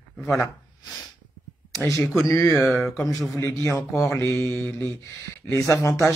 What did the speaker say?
Voilà. J'ai connu, comme je vous l'ai dit encore, les avantages.